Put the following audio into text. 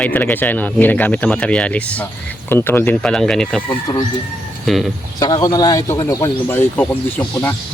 Ay talaga siya, no? Ginagamit na materialis. Control din palang ganito. Control din. Saka ko na lang ito kinukuha, yung ba, kondisyon ko na.